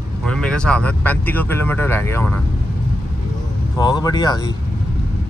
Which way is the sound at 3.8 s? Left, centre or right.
Centre.